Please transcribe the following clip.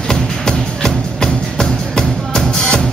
(no speech)